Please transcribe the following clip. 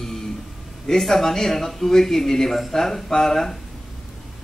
De esta manera no tuve que me levantar para.